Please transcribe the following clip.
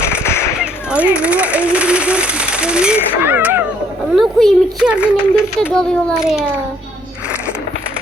Abi buna E24 işlemiyor ki. Amına koyayım, iki yerden M4'te dalıyorlar ya.